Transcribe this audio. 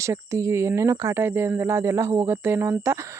ಶಕ್ತಿ ಏನೇನೋ ಕಾಟ ಇದೆ ಅಂದೆಲ್ಲ, ಅದೆಲ್ಲ ಹೋಗುತ್ತೇನೋ ಅಂತ.